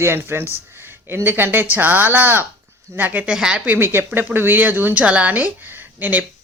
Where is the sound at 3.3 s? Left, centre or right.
Centre.